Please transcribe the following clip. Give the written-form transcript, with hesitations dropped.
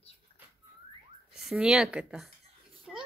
Снег это.